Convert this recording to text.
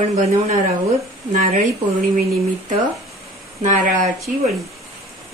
आपण बनवणार आहोत नारळी पौर्णिमेनिमित्त नारळाची वडी.